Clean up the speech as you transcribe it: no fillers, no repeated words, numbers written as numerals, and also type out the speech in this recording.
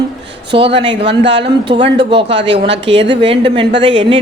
சோதனை வந்தாலும் துவண்டு போகாதே. உனக்கு எது வேண்டும் என்பதை.